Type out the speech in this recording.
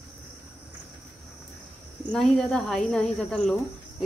ना ही ज़्यादा हाई ना ही ज़्यादा लो।